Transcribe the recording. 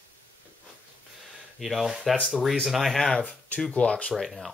You know, that's the reason I have two Glocks right now.